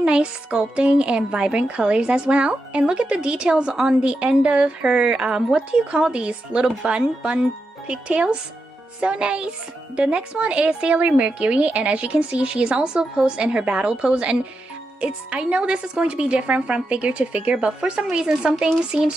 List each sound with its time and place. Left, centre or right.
0.0 s a woman's voice: right